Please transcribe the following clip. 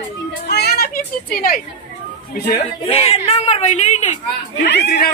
आंना 53 नै। बेसे? ए नांमारबायलै नै। 53।